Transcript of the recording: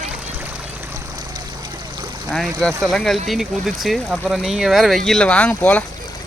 நான் ட்ரெஸ் எல்லாம் கழட்டி நீ குதிச்சு அப்புறம் நீங்கள் வேறு வெயிலில் வாங்க போகலாம்.